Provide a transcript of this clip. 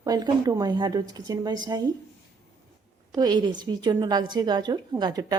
Welcome to my Harroz kitchen by Shahi. তো এই রেসিপির জন্য লাগছে গাজর। গাজরটা